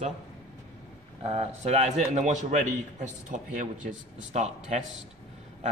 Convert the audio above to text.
So that is it, and then once you're ready, you can press the top here, which is the start test.